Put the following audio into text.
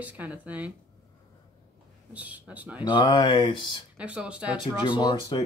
Kind of thing. That's nice. Nice. Next level stats, That's a Russell. Jamar State.